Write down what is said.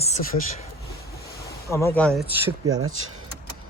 Sıfır. Ama gayet şık bir araç.